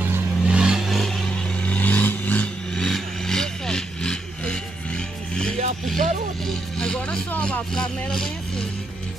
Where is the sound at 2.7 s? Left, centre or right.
Centre.